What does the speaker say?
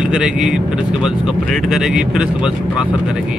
करेगी, फिर इसके बाद इसको ऑपरेट करेगी, फिर इसके बाद इसको ट्रांसफ़र करेगी।